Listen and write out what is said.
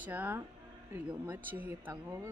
اليوم تشهيت الروز.